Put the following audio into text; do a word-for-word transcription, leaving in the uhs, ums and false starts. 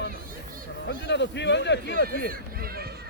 현준아, 너 뒤에, 현준아, 뒤에 봐, 뒤에.